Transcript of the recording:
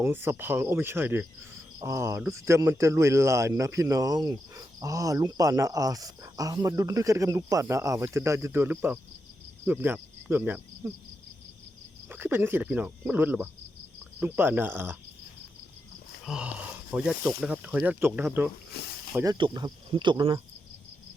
องสะพังโอ้ไม่ใช่ดิ รู้สึกจะมันจะรวยลายนะพี่น้อง ลุงป่านาอามาดูด้วยกันกับลุงป่านาอาว่าจะได้จะโดนหรือเปล่า เงียบหยับเงียบหยับ มันคือเป็นจังซี่ล่ะพี่น้องมันหลุดหรือเปล่า ลุงป้านาอา ขออนุญาตจกนะครับขออนุญาตจกนะครับเนาะขออนุญาตจกนะครับผมจกแล้วนะ